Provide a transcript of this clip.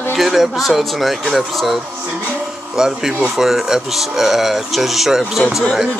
Good episode tonight. Good episode. A lot of people for Jersey Shore episode tonight.